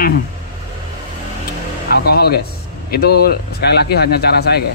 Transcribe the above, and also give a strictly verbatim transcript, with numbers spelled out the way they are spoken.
Alkohol guys. Itu sekali lagi hanya cara saya guys.